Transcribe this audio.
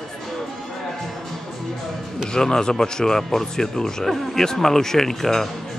Żona zobaczyła porcję duże. Jest malusieńka.